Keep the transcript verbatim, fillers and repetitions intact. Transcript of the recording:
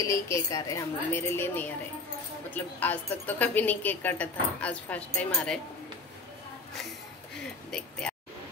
लिए केक आ रहे हैं, हम मेरे लिए नहीं आ रहे। मतलब आज तक तो कभी नहीं केक काटा था, आज फर्स्ट टाइम आ रहे हैं। देखते हैं।